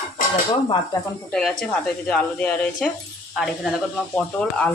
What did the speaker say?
দেখো ভাতটা এখন ফুটে গেছে, ভাতের ভিতরে আলু দেওয়া রয়েছে। আর এখানে দেখো তোমার পটল আলু।